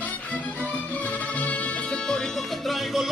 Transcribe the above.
Este torito que traigo.